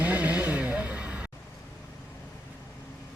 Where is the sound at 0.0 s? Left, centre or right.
Centre.